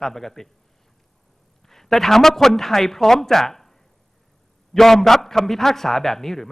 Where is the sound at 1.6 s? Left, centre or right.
Centre.